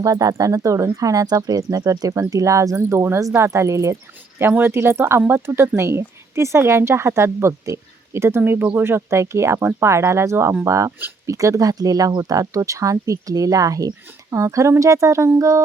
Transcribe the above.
दातानं तोडून खाण्याचा प्रयत्न करते, पण तिला अजून दोनच दात आलेले आहेत, त्यामुळे तिला तो आंबा तुटत नाही आहे. ती सगळ्यांच्या हातात बघते. इथं तुम्ही बघू शकताय की आपण पाडाला जो आंबा पिकत घातलेला होता तो छान पिकलेला आहे. खरं म्हणजे याचा रंग.